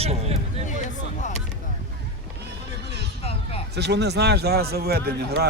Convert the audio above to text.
Це ж вони, знаєш, зараз заведені, грають.